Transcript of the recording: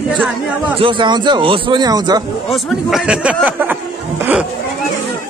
हामी अब जोस आउँछ, होस पनि आउँछ। होस पनि।